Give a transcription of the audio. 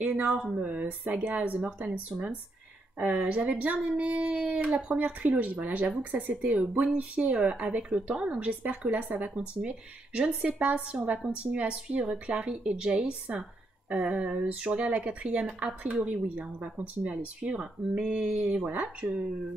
Énorme saga The Mortal Instruments. J'avais bien aimé la première trilogie, voilà, j'avoue que ça s'était bonifié avec le temps, donc j'espère que là ça va continuer. Je ne sais pas si on va continuer à suivre Clary et Jace. Si je regarde la quatrième, a priori oui, hein, on va continuer à les suivre, mais voilà, je...